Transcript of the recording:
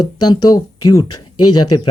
অত্যন্ত কিউট এই জাতের।